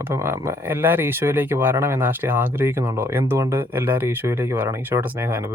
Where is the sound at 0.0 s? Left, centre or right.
Centre.